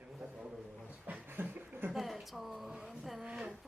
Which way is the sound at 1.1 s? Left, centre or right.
Right.